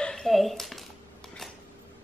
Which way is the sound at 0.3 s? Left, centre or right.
Centre.